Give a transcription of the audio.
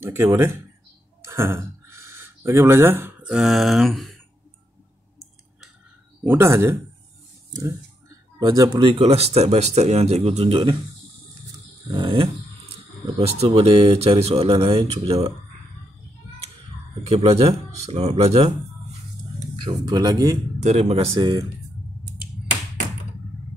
Okey, boleh? Okey pelajar, mudah aja. Pelajar perlu ikutlah step by step yang cikgu tunjuk ni. Ya. Lepas tu boleh cari soalan lain, cuba jawab. Okey pelajar, selamat belajar. Jumpa lagi. Terima kasih.